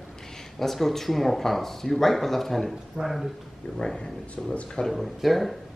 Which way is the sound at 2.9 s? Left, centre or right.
Centre.